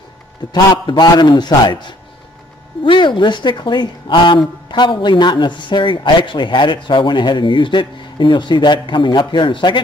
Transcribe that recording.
The top, the bottom, and the sides. Realistically, probably not necessary. I actually had it, so I went ahead and used it, and you'll see that coming up here in a second.